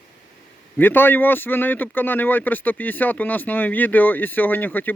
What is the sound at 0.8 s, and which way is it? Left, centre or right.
Speech, left.